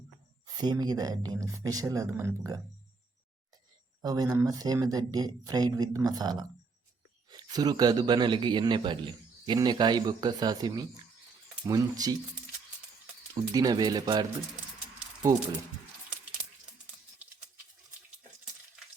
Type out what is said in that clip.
ಸೇಮಿಗೆದ ಅಡ್ಡೆನ್ special ಆದ್ ಮನ್ಪುಗ. ಅವ್ವೆ ನಮ್ಮ ಸೇಮೆದಡ್ಡೆ ಫ್ರೈಡ್ ವಿತ್ ಮಸಾಲ. ಸುರುಕಾದ್ ಬನಲೆಗ್ ಎಣ್ಣೆ ಪಾಡ್ಲೆ. ಎಣ್ಣೆ ಕಾಯಿ ಬೊಕ್ಕ ಸಾಸಿಮಿ, ಮುಂಚಿ, ಉದ್ದಿನ ಬೇಳೆ ಪಾಡ್ದ್ ಪೋಪುಲೆ.